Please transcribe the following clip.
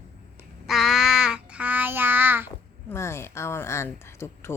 ตา ทายา ไม่เอาอ่านถูก